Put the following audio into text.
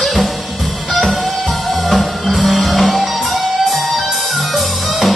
(no speech)